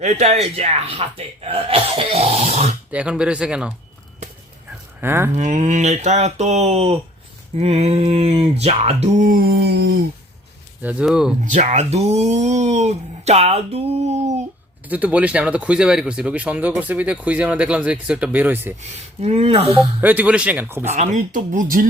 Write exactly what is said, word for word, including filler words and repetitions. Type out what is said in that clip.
এটা এই যে হাতে। তো এখন বের হয়েছে কেন? হ্যাঁ, উম, এটা তো উম, জাদু। জাদু? জাদু, জাদু। তুই তো বলিস না, আমরা তো খুঁজে বাইর করছি। রোগী সন্দেহ করছে বিধে খুঁজে আমরা দেখলাম যে কিছু একটা বের হয়েছে। না। এই তুই বলিস না কেন? খুব আমি তো বুঝি।